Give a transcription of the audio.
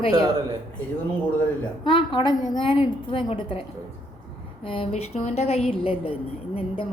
കയ്യാ. എരിവൊന്നും കൂടുതലില്ല. ആ, അവിടെ ഞാൻ എടുത്തത് ഇങ്ങോട്ട് ഇത്ര. വിഷ്ണുവിന്റെ കൈ ഇല്ലല്ലോ ഇന്ന്. ഇന്ന് എന്റെ.